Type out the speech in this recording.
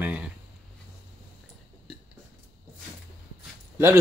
Man. Let